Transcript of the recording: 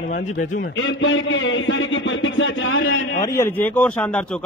हनुमान जी भेजू मैं। एम्पायर के इशारे की प्रतीक्षा 4 रन। और ये लीजिए एक और शानदार चौका।